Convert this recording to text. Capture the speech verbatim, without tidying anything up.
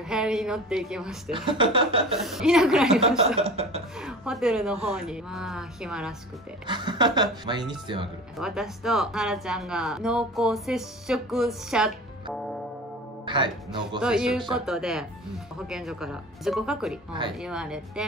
流行りに乗っていきましていなくなりました。ホテルの方に。まあ暇らしくて毎日電話来る。私とハラちゃんが濃厚接触者、はい、濃厚接触者ということで、うん、保健所から自己隔離を言われて、